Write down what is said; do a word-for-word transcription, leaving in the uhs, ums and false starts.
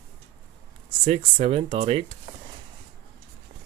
Six, seventh or eight.